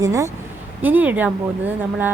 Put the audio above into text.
ഇനി ഇടാൻ പോകുന്നത് നമ്മൾ.